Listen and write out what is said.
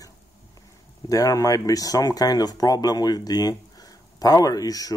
There might be some kind of problem with the power issue.